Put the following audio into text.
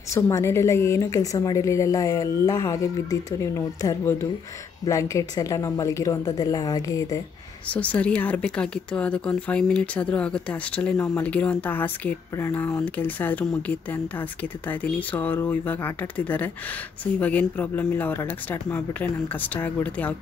So ಮನೇಲೆಲ್ಲ ಏನೂ ಕೆಲಸ ಮಾಡಿರಲಿಲ್ಲ, ಎಲ್ಲ ಹಾಗೆ ಬಿದ್ದಿತ್ತು. ನೀವು ನೋಡ್ತಾ ಇರ್ಬೋದು, ಬ್ಲ್ಯಾಂಕೆಟ್ಸ್ ಎಲ್ಲ ನಾವು ಮಲಗಿರುವಂಥದ್ದೆಲ್ಲ ಹಾಗೇ ಇದೆ. ಸೊ ಸರಿ ಆರಬೇಕಾಗಿತ್ತು, ಅದಕ್ಕೊಂದು 5 ಮಿನಿಟ್ಸ್ ಆದರೂ ಆಗುತ್ತೆ. ಅಷ್ಟರಲ್ಲೇ ನಾವು ಮಲಗಿರುವಂಥ ಹಾಸಿಗೆ ಇಟ್ಬಿಡೋಣ, ಒಂದು ಕೆಲಸ ಆದರೂ ಮುಗಿಯುತ್ತೆ ಅಂತ ಹಾಸಿಗೆ ಎತ್ತುತ್ತಾ ಇದ್ದೀನಿ. ಸೊ ಅವರು ಇವಾಗ ಆಟಾಡ್ತಿದ್ದಾರೆ. ಸೊ ಇವಾಗೇನು ಪ್ರಾಬ್ಲಮ್ ಇಲ್ಲ, ಅವ್ರು ಅಳಕ್ಕೆ ಸ್ಟಾರ್ಟ್ ಮಾಡಿಬಿಟ್ರೆ ನನ್ಗೆ ಕಷ್ಟ ಆಗಿಬಿಡುತ್ತೆ ಯಾವ.